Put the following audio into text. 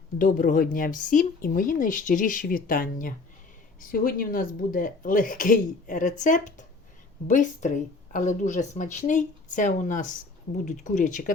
Доброго дня всім і мої найщиріші вітання. Сьогодні в нас буде легкий рецепт, бистрий, але дуже смачний. Це у нас будуть курячі.